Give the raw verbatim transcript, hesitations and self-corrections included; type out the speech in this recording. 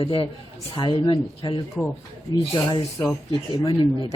삶은 결코 위조할 수 없기 때문입니다.